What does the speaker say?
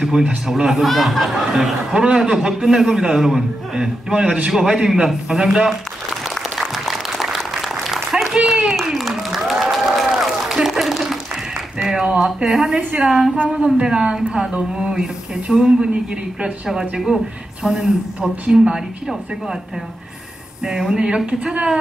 코인 다시 다 올라갈 겁니다. 예, 코로나도 곧 끝날 겁니다, 여러분. 예, 희망을 가지시고 화이팅입니다. 감사합니다. 화이팅! 네, 앞에 한해 씨랑 상우 선배랑 다 너무 이렇게 좋은 분위기를 이끌어 주셔가지고 저는 더 긴 말이 필요 없을 것 같아요. 네, 오늘 이렇게 찾아.